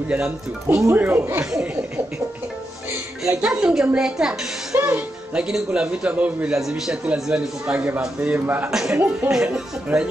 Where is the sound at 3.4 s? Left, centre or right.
Centre.